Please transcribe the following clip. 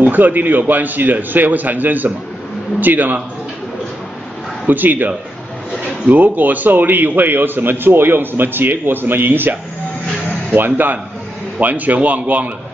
虎克定律有关系的，所以会产生什么？记得吗？不记得。如果受力会有什么作用、什么结果、什么影响？完蛋，完全忘光了。